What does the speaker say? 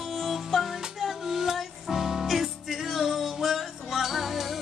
Find that life is still worthwhile.